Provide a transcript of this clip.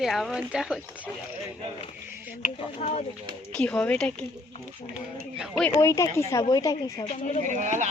আমার যা হচ্ছে, কি হবে এটা কি? ওইটা কি সাপ? ওইটা কি সাপ?